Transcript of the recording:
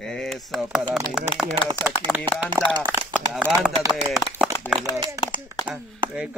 Eso, para mis niños, aquí mi banda, la banda de los...